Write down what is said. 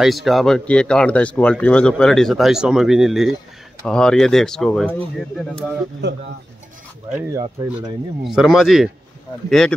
इसका अब के कारण था इस क्वालिटी में जो पहले 2700 में भी नहीं ली। और ये देख सको भाई। भाई आता ही लड़ाई नहीं। शर्मा जी एक।